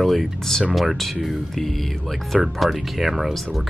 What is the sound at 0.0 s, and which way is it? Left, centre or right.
Speech, centre.